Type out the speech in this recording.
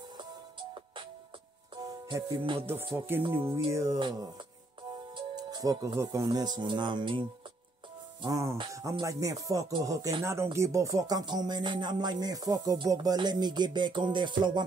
Happy motherfucking New Year. Fuck a hook on this one, I mean. I'm like, man, fuck a hook, and I don't give a fuck. I'm coming in, I'm like, man, fuck a book, but let me get back on that flow. I'm